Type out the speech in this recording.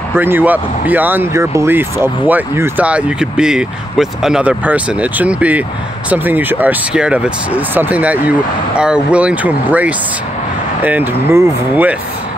Bring you up beyond your belief of what you thought you could be with another person. It shouldn't be something you are scared of. It's something that you are willing to embrace and move with.